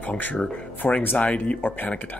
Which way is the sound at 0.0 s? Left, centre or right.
Left.